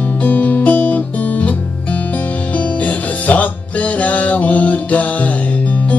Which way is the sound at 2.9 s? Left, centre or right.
Left.